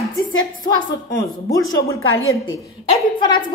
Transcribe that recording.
17 71. Boul cho, boul caliente. Epi fanatik.